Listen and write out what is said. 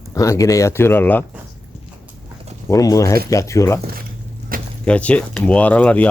Ha, yine yatıyorlar la. Oğlum bunlar hep yatıyorlar. Gerçi bu aralar.